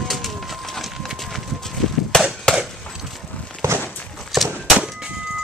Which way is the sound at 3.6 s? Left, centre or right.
Right.